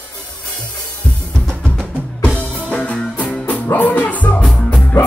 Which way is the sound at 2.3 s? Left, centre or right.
Left.